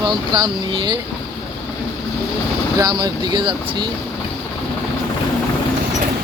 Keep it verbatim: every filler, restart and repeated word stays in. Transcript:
ত্রাণ নিয়ে গ্রামের দিকে যাচ্ছি।